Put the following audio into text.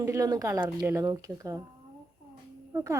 ചുണ്ടിലൊന്നും കളറില്ലല്ലോ, നോക്കിയോക്കാ. നോക്കാം.